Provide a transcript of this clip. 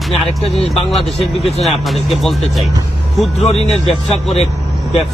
আমি আরেকটা জিনিস বাংলাদেশের বিবেচনায় আপনাদেরকে বলতে চাই, ক্ষুদ্র ঋণের ব্যবসা করে।